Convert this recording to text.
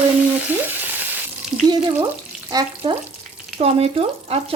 নিয়েছি। দিয়ে দেব একটা টমেটো আর।